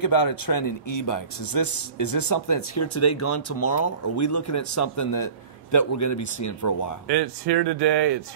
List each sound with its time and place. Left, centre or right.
0.0 s a man's voice: left
7.1 s speech: right